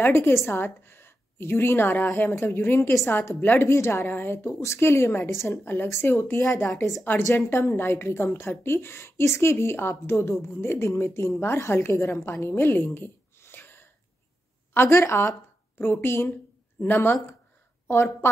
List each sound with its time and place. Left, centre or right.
0.0 s a woman's voice: left
3.6 s a woman's voice: left
4.0 s a woman's voice: left